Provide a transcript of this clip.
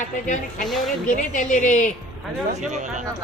आता खांद्यावरच गेले त्याले रे.